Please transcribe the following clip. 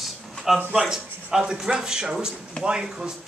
Right, the graph shows y equals